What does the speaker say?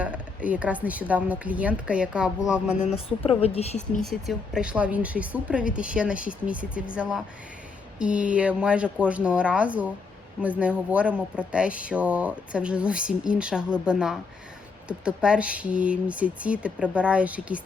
Якраз нещодавно клієнтка, яка була в мене на супроводі 6 місяців, прийшла в інший супровід і ще на 6 місяців взяла. І майже кожного разу ми з нею говоримо про те, що це вже зовсім інша глибина. Тобто перші місяці ти прибираєш якісь